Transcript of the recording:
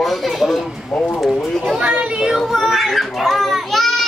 Mortal.